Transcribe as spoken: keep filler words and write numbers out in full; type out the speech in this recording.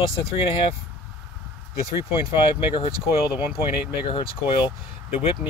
Plus the three and a half, the three point five megahertz coil, the one point eight megahertz coil, the Whipney.